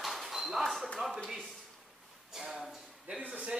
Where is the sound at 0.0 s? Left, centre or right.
Centre.